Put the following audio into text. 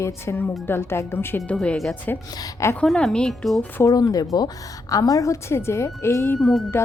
পেয়েছেন মুগ ডালটা একদম সেদ্ধ হয়ে গেছে। এখন আমি একটু ফোড়ন দেব। আমার হচ্ছে যে এই মুগ ডাল।